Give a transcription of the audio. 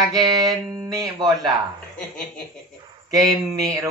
Kènè' pola. Kènè'